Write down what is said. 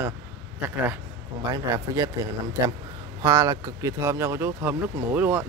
Cắt ra, con bán ra với giá tiền là 500. Hoa là cực kỳ thơm nha cô chú, thơm nước mũi luôn á.